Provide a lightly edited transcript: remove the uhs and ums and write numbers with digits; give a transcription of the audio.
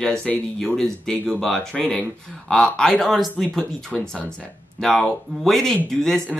As, say, the Yoda's Dagobah training, I'd honestly put the Twin Sunset. Now, the way they do this in